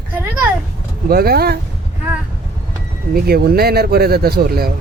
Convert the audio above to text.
खरं. बघा. हा. मी घेऊन नाही येणार परत आता सोरल्यावर.